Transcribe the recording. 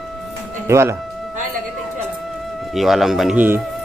ये वाला, ये वाला में बनही।